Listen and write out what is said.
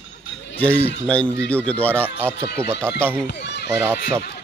यही मैं इन वीडियो के द्वारा आप सबको बताता हूँ और आप सब।